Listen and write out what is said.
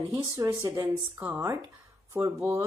His residence card for both.